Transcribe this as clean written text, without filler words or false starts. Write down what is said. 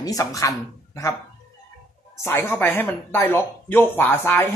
นี่สำคัญนะครับ ใส่เข้าไปให้มันได้ล็อกโยกขวาซ้าย